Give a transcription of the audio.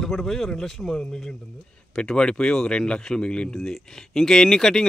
పెట్టుబడి పోయి 2 లక్షలు మిగిలి ఉంటుంది. పెట్టుబడి పోయి ఒక 2 లక్షలు మిగిలి ఉంటుంది. ఇంకా ఎన్ని కటింగ్?